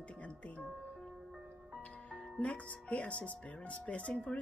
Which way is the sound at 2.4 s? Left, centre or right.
Left.